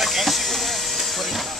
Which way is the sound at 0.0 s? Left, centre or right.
Centre.